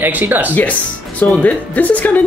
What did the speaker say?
Actually does. Yes. So this is kind of